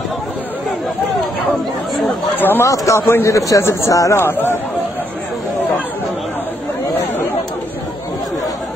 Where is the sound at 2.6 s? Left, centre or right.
Left.